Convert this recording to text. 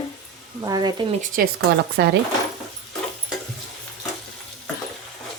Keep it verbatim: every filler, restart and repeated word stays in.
బాగా అయితే మిక్స్ చేసుకోవాలి ఒకసారి.